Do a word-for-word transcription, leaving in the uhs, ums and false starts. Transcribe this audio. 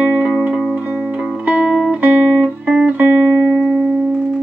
(no speech)